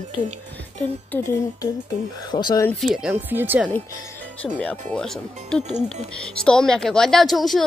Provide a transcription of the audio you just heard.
Dun, dun, dun, dun, dun, dun. Og så en 4x4 terning, som jeg bruger som. Dun, dun, dun. Storm, jeg kan godt lave to sider.